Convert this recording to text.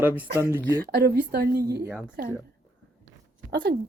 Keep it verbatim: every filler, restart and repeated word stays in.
Arabistan Ligi. Arabistan Ligi. Yan tutuyor. Aslında.